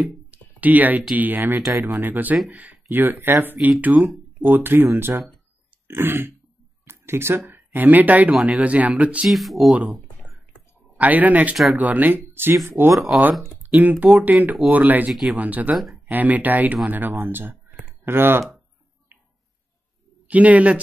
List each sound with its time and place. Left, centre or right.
0.3 s a sound: right
1.1 s speech: right
6.8 s a sound: right
7.7 s speech: right
9.3 s speech: centre
11.0 s speech: right
13.6 s speech: right
20.2 s speech: right